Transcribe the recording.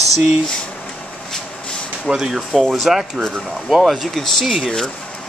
See whether your fold is accurate or not. Well, as you can see here,